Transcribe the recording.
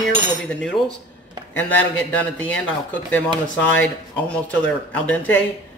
Here will be the noodles, and that'll get done at the end. I'll cook them on the side almost till they're al dente.